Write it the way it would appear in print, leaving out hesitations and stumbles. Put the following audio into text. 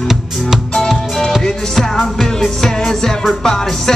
In this town, Billy says, everybody says.